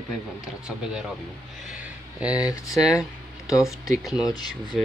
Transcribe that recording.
Powiem wam teraz, co będę robił. Chcę to wtyknąć w